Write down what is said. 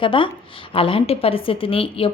కదా. అలాంటి పరిస్థితిని.